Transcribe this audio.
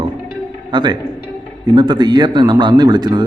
അതെ, ഇന്നത്തെ തിയേറ്ററിനെ നമ്മൾ അന്ന് വിളിച്ചിരുന്നത്.